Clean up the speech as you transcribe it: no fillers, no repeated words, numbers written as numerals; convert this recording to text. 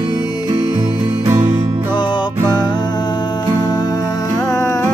ต่อไป